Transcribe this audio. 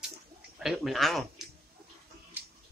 Đấy, mình ăn.